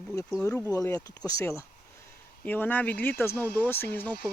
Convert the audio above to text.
Були повирубували, я тут косила. І вона від літа знов до осені знов.